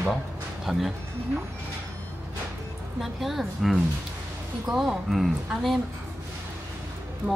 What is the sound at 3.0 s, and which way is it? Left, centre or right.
Speech, centre.